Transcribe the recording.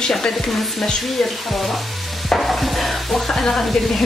يعطي ديك النسمه شوية د الحرارة، واخا أنا غندير ليه.